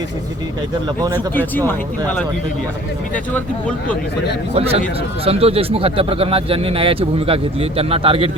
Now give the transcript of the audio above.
CCTV काहीतरी लपवण्याचा प्रयत्न चुकीची माहिती मला होतोय असं वाटतंय दिलेली आहे. मी त्याच्यावरती बोलतो मी, पण ती पण संतोष देशमुख हत्या प्रकरणात ज्यांनी न्यायाची भूमिका घेतली त्यांना टार्गेट.